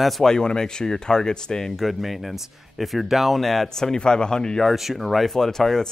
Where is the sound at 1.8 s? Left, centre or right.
Centre.